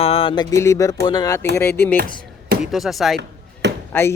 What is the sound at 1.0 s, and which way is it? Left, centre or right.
Speech, centre.